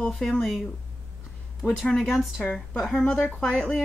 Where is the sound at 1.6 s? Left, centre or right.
Left.